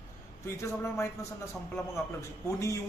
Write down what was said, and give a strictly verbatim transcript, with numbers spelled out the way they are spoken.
तो इतिहास आपल्याला माहीत नसेल ना, संपला मग आपला विषय. कोणी येऊन.